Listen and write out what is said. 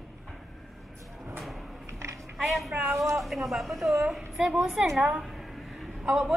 Hai Afra, awak tengah buat apa tu? Saya bosan lah. Awak